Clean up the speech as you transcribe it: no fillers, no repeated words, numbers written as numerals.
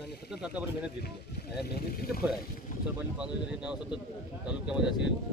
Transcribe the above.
आणि सतत आतापर्यंत मेहनत घेतली आणि या मेहनतीचं फळ आहे. तुषार पाटील पानोलीकर हे नाव सतत तालुक्यामध्ये असेल.